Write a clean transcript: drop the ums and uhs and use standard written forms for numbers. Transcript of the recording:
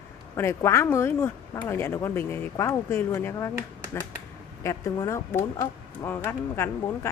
Con này quá mới luôn. Bác nào nhận được con bình này thì quá ok luôn nha các bác nhé. Này, đẹp từng con ốc, 4 ốc gắn 4 cạnh.